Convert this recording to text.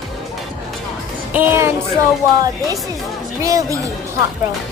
And so this is really hot, bro.